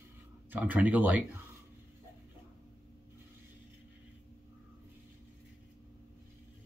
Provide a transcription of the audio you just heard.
So I'm trying to go light.